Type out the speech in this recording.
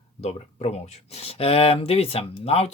Добре, промовчу. Дивіться,